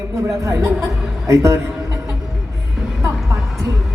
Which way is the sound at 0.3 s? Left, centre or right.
Right.